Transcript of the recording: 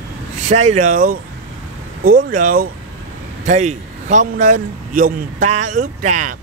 Say rượu, uống rượu thì không nên dùng ta ướp trà.